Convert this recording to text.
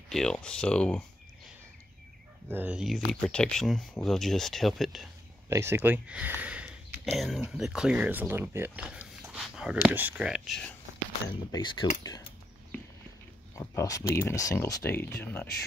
Deal. So the UV protection will just help it, basically. And the clear is a little bit harder to scratch than the Basecoat, or possibly even a single stage. I'm not sure.